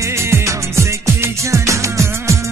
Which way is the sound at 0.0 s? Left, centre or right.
Right.